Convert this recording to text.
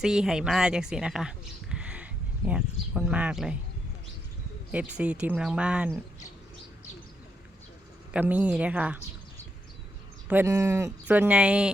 ให้มาจังสินะคะ เนี่ยขอบคุณมากเลย FC ทีมหลังบ้าน ก็มีเลยค่ะ เพิ่นส่วนใหญ่